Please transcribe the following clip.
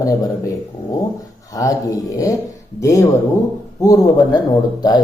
ಬರಬೇಕು. ಹಾಗೆಯೇ ದೇವರು ಪೂರ್ವವನ್ನು ನೋಡುತ್ತಾ.